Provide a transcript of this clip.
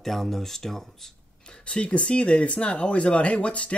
down those stones. So you can see that it's not always about, hey, what